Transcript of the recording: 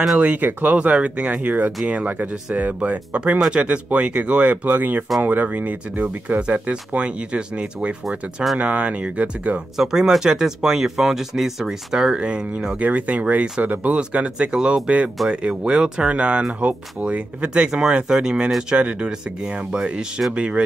Finally, you can close everything out here again, like I just said, but pretty much at this point, you could go ahead and plug in your phone, whatever you need to do, because at this point, you just need to wait for it to turn on and you're good to go. So pretty much at this point, your phone just needs to restart and, you know, get everything ready. So the boot is going to take a little bit, but it will turn on, hopefully. If it takes more than 30 minutes, try to do this again, but it should be ready.